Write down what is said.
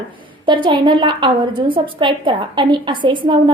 तर चॅनलला आवर्जून सबस्क्राईब करा आणि असेच नवनवीन.